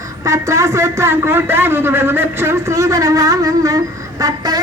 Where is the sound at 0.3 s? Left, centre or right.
Right.